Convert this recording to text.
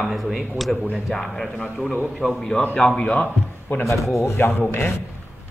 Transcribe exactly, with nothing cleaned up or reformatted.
မလဲဆိုရင်ကိုးဆယ့်ကိုးနဲ့ကျမယ်။အဲ့တော့ကျွန်တော်ကြိုးကိုဖြုတ်ပြီးတော့ပြောင်းပြီးတော့ port number ကိုးကိုပြောင်းထိုးမယ်။